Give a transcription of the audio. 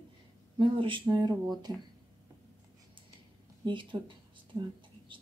Мило ручної роботи. Їх тут 2, 3,